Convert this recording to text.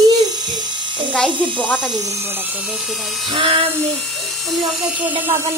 Guys ये बहुत amazing product है, देखिए गाइस। हाँ, हम लोग के छोटे पापा।